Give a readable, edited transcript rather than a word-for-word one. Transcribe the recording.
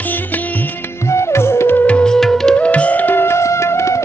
(no speech)